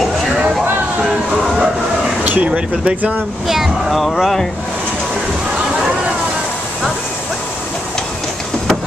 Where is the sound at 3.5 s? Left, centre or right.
Centre.